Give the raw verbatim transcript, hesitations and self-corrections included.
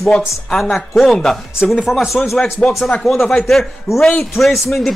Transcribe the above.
Xbox Anaconda. Segundo informações, o Xbox Anaconda vai ter Ray Tracing de